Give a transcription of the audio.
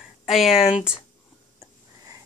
And